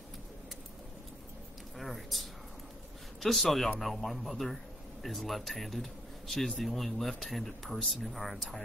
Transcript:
Alright. Just so y'all know, my mother is left-handed. She is the only left-handed person in our entire